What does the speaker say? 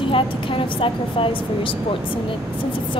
You had to kind of sacrifice for your sports, and since it's so